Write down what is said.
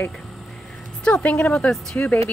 Still thinking about those two baby